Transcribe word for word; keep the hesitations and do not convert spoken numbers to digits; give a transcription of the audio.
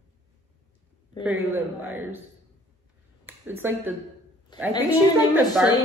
Pretty Little Liars. It's like the, I think, I think she's like the dark.